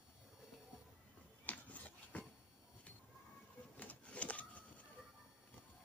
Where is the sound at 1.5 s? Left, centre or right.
Left.